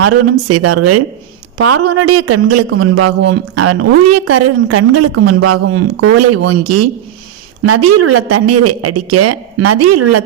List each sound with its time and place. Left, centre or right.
0.0 s speech: right